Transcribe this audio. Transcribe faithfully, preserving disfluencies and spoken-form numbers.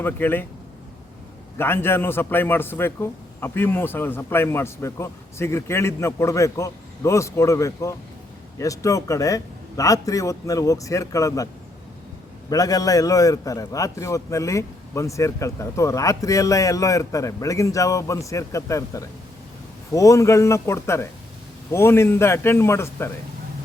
ಕೇಳಿ? ಗಾಂಜಾನು ಸಪ್ಲೈ ಮಾಡಿಸ್ಬೇಕು, ಅಫೀಮು ಸಪ್ಲೈ ಮಾಡಿಸ್ಬೇಕು, ಸಿಗ್ರು ಕೇಳಿದ್ನ ಕೊಡಬೇಕು, ಡೋಸ್ ಕೊಡಬೇಕು. ಎಷ್ಟೋ ಕಡೆ ರಾತ್ರಿ ಹೊತ್ತಿನಲ್ಲಿ ಹೋಗಿ ಸೇರ್ಕೊಳ್ಳೋದ, ಬೆಳಗೆಲ್ಲ ಎಲ್ಲೋ ಇರ್ತಾರೆ, ರಾತ್ರಿ ಹೊತ್ತಿನಲ್ಲಿ ಬಂದು ಸೇರ್ಕೊಳ್ತಾರೆ. ಅಥವಾ ರಾತ್ರಿ ಎಲ್ಲ ಎಲ್ಲೋ ಇರ್ತಾರೆ, ಬೆಳಗಿನ ಜಾವ ಬಂದು ಸೇರ್ಕೊಳ್ತಾ ಇರ್ತಾರೆ. ಫೋನ್ಗಳನ್ನ ಕೊಡ್ತಾರೆ, ಫೋನಿಂದ ಅಟೆಂಡ್ ಮಾಡಿಸ್ತಾರೆ.